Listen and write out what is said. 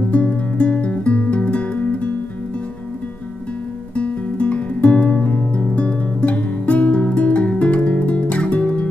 (no speech)